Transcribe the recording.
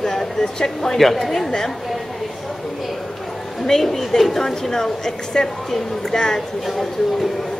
The checkpoint between them. Maybe they don't accepting that, to.